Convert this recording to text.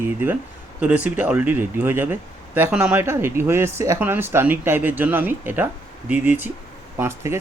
দিয়ে দেবেন। তো রেসিপিটা অলরেডি রেডি হয়ে যাবে। তো এখন আমার এটা রেডি হয়ে এসেছে। এখন আমি স্ট্যান্ডিং টাইপের জন্য আমি এটা দিয়ে দিয়েছি 5 থেকে।